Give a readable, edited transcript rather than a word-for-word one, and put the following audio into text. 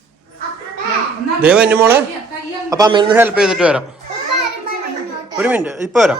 ദേവ എന്നെ മോളെ, അപ്പൊ അമ്മയിൽ നിന്ന് ഹെൽപ്പ് ചെയ്തിട്ട് വരാം. ഒരു മിനിറ്റ്, ഇപ്പൊ വരാം.